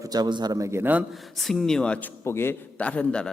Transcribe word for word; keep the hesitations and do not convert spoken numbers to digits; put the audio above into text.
붙잡은 사람에게는 승리와 축복이 따른다.